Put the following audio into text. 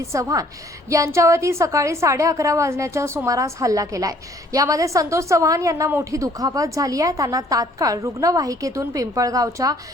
चव्हाण यांच्यावरती सकाळी 11:30 वाजण्याच्या सुमारास हल्ला केलाय. यामध्ये संतोष चव्हाण यांना मोठी दुखापत झाली आहे. त्यांना तात्काळ रुग्णवाहिकेतून पिंपळगावच्या